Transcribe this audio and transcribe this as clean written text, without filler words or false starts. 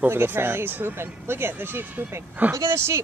Look at Charlie, he's pooping. Look at the sheep's pooping. Look at the sheep.